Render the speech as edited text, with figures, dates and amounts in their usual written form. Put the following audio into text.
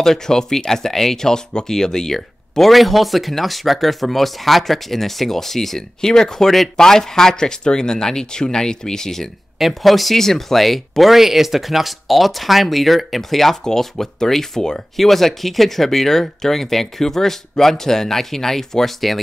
Calder Trophy as the NHL's Rookie of the Year. Bure holds the Canucks record for most hat-tricks in a single season. He recorded 5 hat-tricks during the 92-93 season. In postseason play, Bure is the Canucks' all-time leader in playoff goals with 34. He was a key contributor during Vancouver's run to the 1994 Stanley